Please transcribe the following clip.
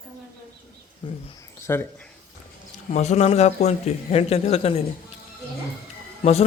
ಹ್ಞೂ ಸರಿ, ಮೊಸರು ನನಗೆ ಹಾಕು ಅಂತಿ, ಹೆಂಡ್ತಿ ಅಂತ ಎದಕ್ಕಂದೀನಿ ಮೊಸರು.